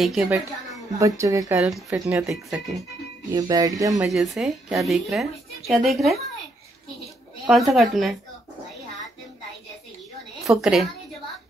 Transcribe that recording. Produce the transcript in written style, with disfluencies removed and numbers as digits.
देखे, बट बच्चों के कारण फिर नहीं देख सके। ये बैठ गया मजे से, क्या देख रहा है, क्या देख रहा है, कौन सा कार्टून है? फुकरे।